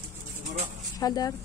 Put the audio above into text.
شحال دار؟